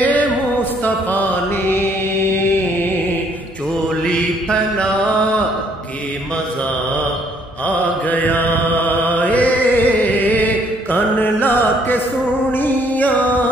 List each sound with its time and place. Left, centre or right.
0.0 s music: left
1.5 s mantra: left
4.0 s mantra: left
7.6 s mantra: left
12.5 s music: left